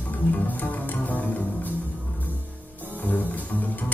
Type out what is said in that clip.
(no speech)